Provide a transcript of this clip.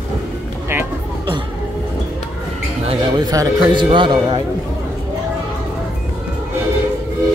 Yeah, we've had a crazy ride, all right.